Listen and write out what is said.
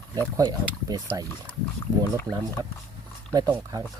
แล้วค่อยเอาไปใส่ บัวรดน้ำครับ ไม่ต้องค้าง